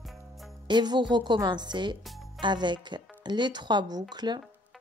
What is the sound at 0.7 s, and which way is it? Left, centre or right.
A woman's voice, right.